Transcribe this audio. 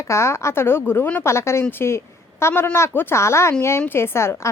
అతడు గురువును పలకరించి, తమరు నాకు చాలా అన్యాయం చేశారు.